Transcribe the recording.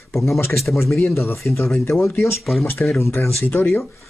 Pongamos que estemos midiendo 220 voltios, podemos tener un transitorio.